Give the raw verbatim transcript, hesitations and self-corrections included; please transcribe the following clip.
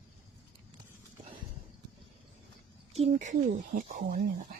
กินคือเห็ดโคนนี่ล่ะ